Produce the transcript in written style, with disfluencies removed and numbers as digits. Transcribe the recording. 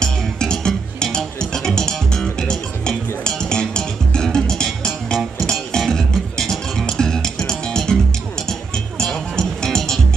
(no speech)